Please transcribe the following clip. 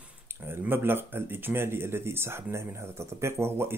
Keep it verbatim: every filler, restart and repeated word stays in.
المبلغ الإجمالي الذي سحبناه من هذا التطبيق وهو.